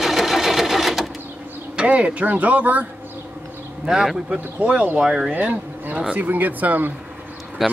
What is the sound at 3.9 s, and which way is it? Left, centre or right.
Speech, centre.